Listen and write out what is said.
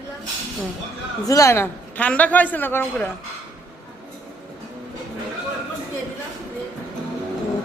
ঝুলায় না, ঠান্ডা খাওয়াইছে না গরম করে?